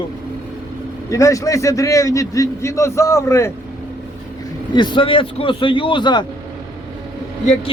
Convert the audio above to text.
І знайшлися древні динозаври із Совєтського Союзу, які